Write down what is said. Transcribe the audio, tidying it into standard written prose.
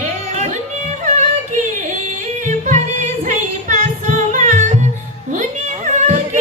हुने हो कि परे झैँ पासोमा, हुने हो।